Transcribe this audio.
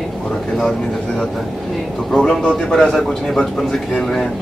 और अकेला आदमी इधर से जाता है तो प्रॉब्लम तो होती है, पर ऐसा कुछ नहीं, बचपन से खेल रहे हैं।